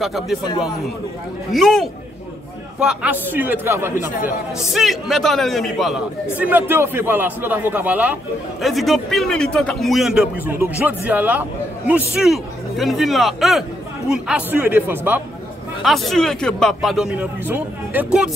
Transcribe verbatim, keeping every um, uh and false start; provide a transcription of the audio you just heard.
K ap defann dwa moun. Nou pa asire travay ke n ap fè. Si Mèt Arnel Rémy pa la, si Mèt Théophile pa la, si lòt avoka pa la, e di gen pil militan k ap mouri anndan prizon. Donk jodi a la, nou si ke nou vin la, un, pou nou asire defans B A P, asire ke B A P pa dòmi nan prizon, e kontinye.